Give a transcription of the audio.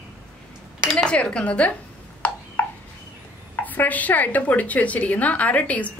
പിന്നെ ചേർക്കുന്നത് ഫ്രഷായിട്ട് പൊടിച്ചു വെച്ചിരിക്കുന്ന 1/2 ടീസ്പൂൺ.